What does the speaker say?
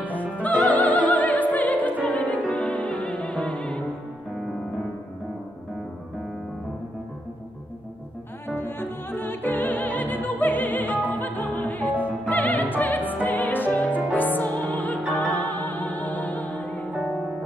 Fly as they could driving me. And ever again in the wink of an eye, painted stations whistle by.